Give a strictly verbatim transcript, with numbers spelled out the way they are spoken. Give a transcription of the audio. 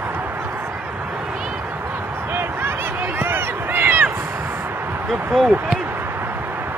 Good ball.